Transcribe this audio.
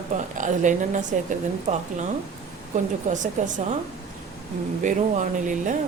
அதில் என்னென்ன சேர்க்குறதுன்னு பார்க்கலாம். கொஞ்சம் கசகசா வெறும் வாணலியில்.